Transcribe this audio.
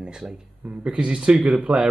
In this league. Because he's too good a player.